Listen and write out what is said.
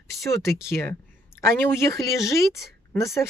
Все-таки они уехали жить насовсем.